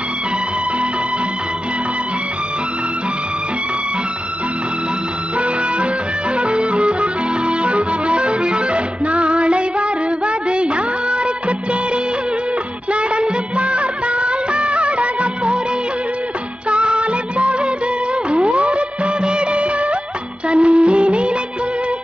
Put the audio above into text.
நாளை வருவது யாருக்கு தெரியும்? நடந்து பார்த்தால் நாடகம் புரியும். காலை பொழுது ஊருக்கு விடியும். கண்ணி நினைக்கும்.